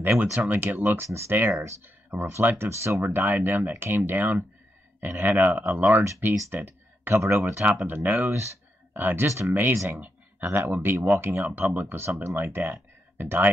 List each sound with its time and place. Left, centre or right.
0.0 s speech: right
1.0 s speech: right
3.0 s speech: right